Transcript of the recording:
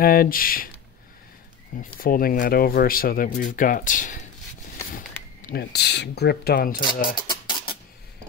Edge. And folding that over so that we've got it gripped onto the